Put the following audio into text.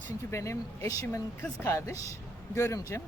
Çünkü benim eşimin kız kardeş, görümcem.